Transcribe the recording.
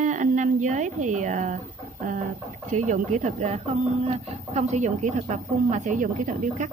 Anh nam giới thì sử dụng kỹ thuật không sử dụng kỹ thuật bạc phun mà sử dụng kỹ thuật điêu khắc.